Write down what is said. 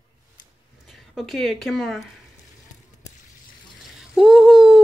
Okay, camera. Woohoo!